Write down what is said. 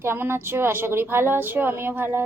কেমন আছো? আশা করি ভালো আছো, আমিও ভালো।